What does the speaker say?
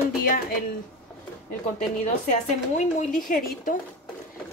Un día el contenido se hace muy, muy ligerito.